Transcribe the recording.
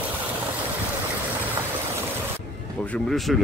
В общем, решили.